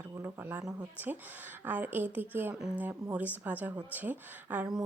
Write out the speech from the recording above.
গুলো গলানো হচ্ছে। আর এদিকে মরিচ ভাজা হচ্ছে। আর।